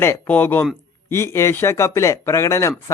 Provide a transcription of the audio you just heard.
പോകും. ഈ ഏഷ്യ കപ്പിലെ പ്രകടനം.